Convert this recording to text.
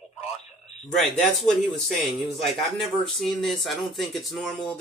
Process. Right, that's what he was saying. He was like, I've never seen this. I don't think it's normal.